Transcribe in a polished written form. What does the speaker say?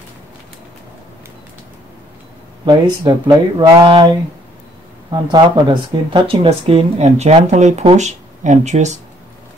Place the blade right on top of the skin, touching the skin, and gently push and twist.